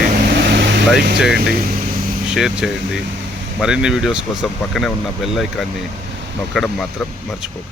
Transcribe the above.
Like చేయండి, share చేయండి. మరిన్ని వీడియోస్ కోసం పక్కనే ఉన్న బెల్ ఐకాన్ని నొక్కడం మాత్రం మర్చిపోకండి.